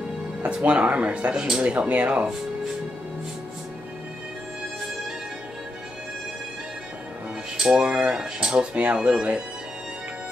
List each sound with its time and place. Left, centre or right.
0.4 s speech: right
1.3 s speech: centre
7.5 s dishes: centre
7.8 s speech: centre
8.7 s speech: right